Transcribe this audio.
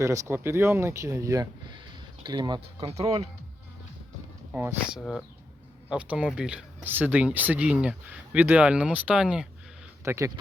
Склопідйомники, є клімат-контроль. Ось автомобіль, сидіння в ідеальному стані, так як.